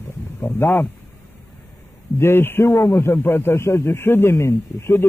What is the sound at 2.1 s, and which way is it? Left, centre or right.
A man's voice, left.